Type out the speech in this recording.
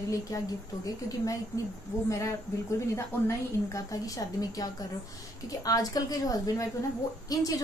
लिए क्या गिफ्ट दोगे, क्योंकि मैं इतनी वो मेरा बिल्कुल भी नहीं था और ना ही इनका था कि शादी में क्या कर रहे हो, क्योंकि आजकल के जो हस्बैंड वाइफ है ना वो इन चीजों।